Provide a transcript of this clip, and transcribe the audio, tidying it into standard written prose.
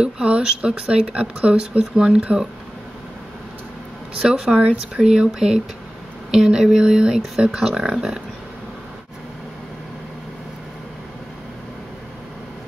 Blue polish looks like up close with one coat. So far it's pretty opaque and I really like the color of it.